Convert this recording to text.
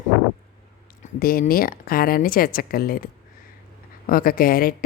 దేన్ని కారాన్ని చేర్చక్కర్లేదు. ఒక క్యారెట్.